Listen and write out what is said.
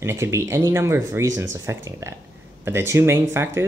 And it could be any number of reasons affecting that. But the two main factors